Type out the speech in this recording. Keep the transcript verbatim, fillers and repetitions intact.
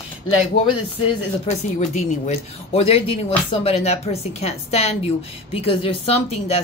Like, whoever this is, is a person you were dealing with, or they're dealing with somebody and that person can't stand you because there's something that's